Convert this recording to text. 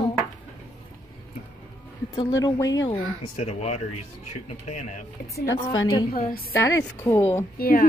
It's a little whale. Instead of water, he's shooting a plant out. It's an That's funny. Octopus. That is cool. Yeah.